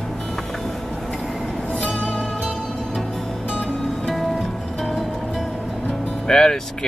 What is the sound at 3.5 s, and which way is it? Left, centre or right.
Music, right.